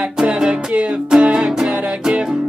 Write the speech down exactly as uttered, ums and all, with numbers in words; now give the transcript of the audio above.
Better give back, better give.